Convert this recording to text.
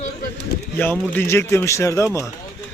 Yağmur dinecek demişlerdi ama.